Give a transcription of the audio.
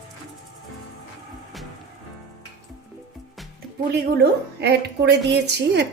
পুলিগুলো add করে দিয়েছি।